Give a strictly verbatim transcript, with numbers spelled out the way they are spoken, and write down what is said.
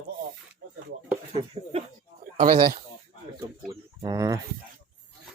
เอาไปใส่ สมปูน อืม